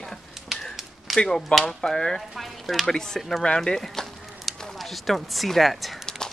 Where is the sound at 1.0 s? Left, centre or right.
Centre.